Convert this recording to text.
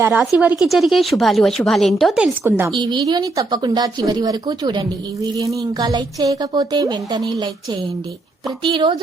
రాశి వారికి జరిగే శుభాలు అశుభాలేంటో తెలుసుకుందాం. ఈ వీడియోని తప్పకుండా చివరి వరకు చూడండి. ఈ వీడియోని ఇంకా లైక్ చేయకపోతే వెంటనే లైక్ చేయండి. ప్రతిరోజు.